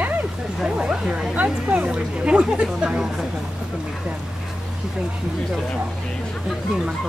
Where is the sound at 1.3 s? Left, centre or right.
Right.